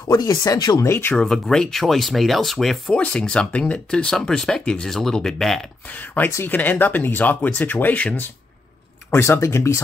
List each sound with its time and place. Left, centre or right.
0.1 s speech: left
0.8 s speech: left
1.1 s speech: centre
2.9 s speech: centre
5.9 s speech: left
9.1 s speech: left